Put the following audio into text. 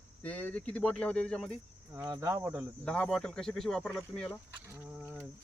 ते जे किती बॉटल्या होत्या त्याच्यामध्ये? 10 बॉटल होते. 10 बॉटल कसे कसे वापरलात तुम्ही याला?